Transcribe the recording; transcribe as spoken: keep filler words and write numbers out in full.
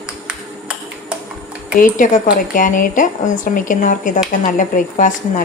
വെയിറ്റൊക്കെ കുറയ്ക്കാനായിട്ട് ശ്രമിക്കുന്നവർക്ക് ഇതൊക്കെ നല്ല ബ്രേക്ക്ഫാസ്റ്റ്.